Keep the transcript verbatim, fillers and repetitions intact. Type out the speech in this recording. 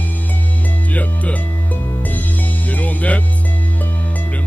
Mot jätten. Det är rond ett. Och den